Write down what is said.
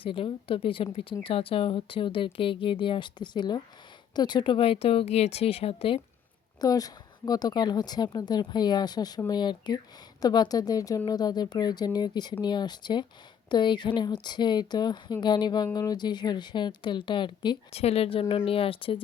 তো পিছন পিছন চাচাও হচ্ছে ওদেরকে এগিয়ে দিয়ে আসতেছিল। তো ছোটো ভাই তো গিয়েছি সাথে। তো গতকাল হচ্ছে আপনাদের ভাইয়া আসার সময় আর কি, তো বাচ্চাদের জন্য তাদের প্রয়োজনীয় কিছু নিয়ে আসছে। তো এইখানে হচ্ছে এই তো গানি বাঙ্গানো যে সরিষার তেলটা আর কি ছেলের জন্য নিয়ে আসছে।